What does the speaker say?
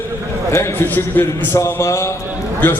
En küçük bir müsamaha.